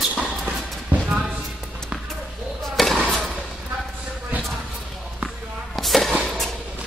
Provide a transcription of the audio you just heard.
Now, you see, hold on to the ball. You have to sit right onto the ball. So your arm.